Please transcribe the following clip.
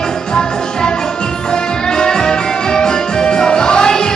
Душевних пісень. Золотої.